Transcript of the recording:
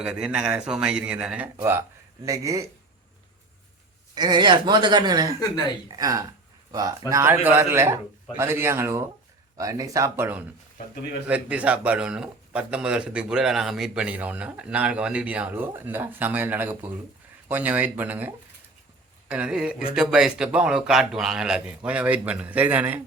என்ன கதை, சோமாக்கிறீங்க தானே? வா, இன்னைக்கு எங்க ஐயா ஸ்மோத்தை காட்டுங்கண்ணே. ஆ வா, நான் ஆளுக்கு வரல, வந்துருக்காங்களோ. வா, இன்னைக்கு சாப்பாடு ஒன்று, வெத்தி சாப்பாடு ஒன்று. 19 வருஷத்துக்கு கூட நாங்கள் மீட் பண்ணிக்கிறோம். ஒன்று நாளைக்கு வந்துக்கிட்டீங்களோ, இந்த சமையல் நடக்க போகுது. கொஞ்சம் வெயிட் பண்ணுங்கள். என்னது, ஸ்டெப் பை ஸ்டெப்பாக உங்களுக்கு காட்டுவோம் நாங்கள் எல்லாத்தையும். கொஞ்சம் வெயிட் பண்ணுங்கள், சரிதானே?